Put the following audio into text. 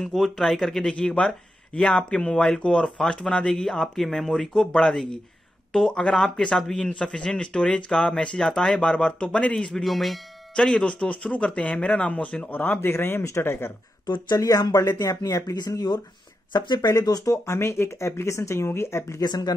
को ट्राई करके देखिए एक बार, यह आपके मोबाइल को और फास्ट बना देगी, आपकी मेमोरी को बढ़ा देगी। तो अगर आपके साथ भी इनसफिशिएंट स्टोरेज का मैसेज आता है बार बार तो बने रहिए इस वीडियो में। चलिए दोस्तों शुरू करते हैं। मेरा नाम मोहसिन और आप देख रहे हैं मिस्टर टेकर। तो चलिए हम बढ़ लेते हैं अपनी एप्लीकेशन की ओर। सबसे पहले दोस्तों हमें एक एप्लीकेशन चाहिए होगी। एप्लीकेशन का